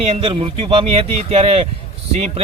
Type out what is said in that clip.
અંદર મૃત્યુ પામી હતી ત્યારે સિંહ.